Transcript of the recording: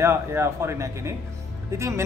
එයා ෆොරිනර් කෙනෙක්. ඉතින්.